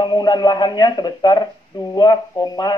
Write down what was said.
Bangunan lahannya sebesar 2,5